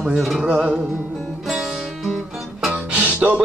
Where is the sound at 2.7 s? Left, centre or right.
Right.